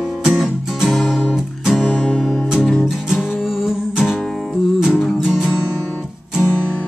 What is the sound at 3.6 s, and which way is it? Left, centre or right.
Music, centre.